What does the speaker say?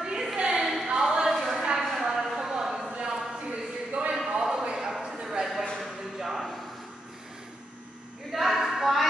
Reason all of you are having a lot of trouble on this jump too is you're going all the way up to the red, white, and blue jump. Your dog's flying.